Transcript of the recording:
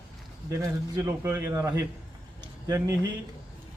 देण्यासाठी जे लोक येणार आहेत त्यांनीही.